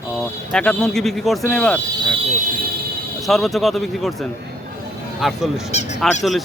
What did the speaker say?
ও, এক আধ মণ কি বিক্রি করছেন এবার? হ্যাঁ, করছি। সর্বোচ্চ কত বিক্রি করছেন? 4800। 48।